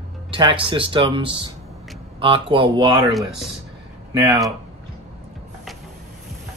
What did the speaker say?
Tac Systems Aqua Waterless. Now,